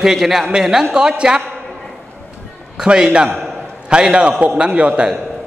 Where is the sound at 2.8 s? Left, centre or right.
Centre.